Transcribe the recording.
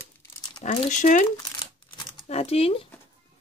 Dankeschön, Nadine.